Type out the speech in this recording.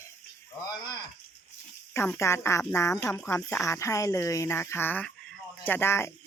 ทำการอาบน้ำทำความสะอาดให้เลยนะคะ จะได้